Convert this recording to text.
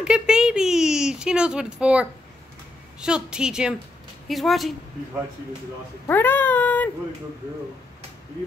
Good baby. She knows what it's for. She'll teach him. He's watching. He's watching. This is awesome. Right on. What a good girl.